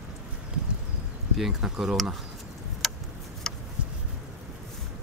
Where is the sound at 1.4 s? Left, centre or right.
Centre.